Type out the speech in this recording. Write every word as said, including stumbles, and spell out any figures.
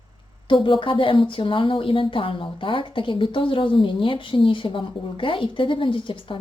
tą blokadę emocjonalną i mentalną, tak? Tak jakby to zrozumienie przyniesie Wam ulgę i wtedy będziecie w stanie